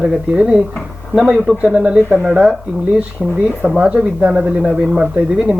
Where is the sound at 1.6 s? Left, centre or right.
Centre.